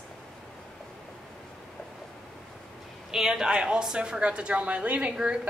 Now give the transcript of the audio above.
And I also forgot to draw my leaving group.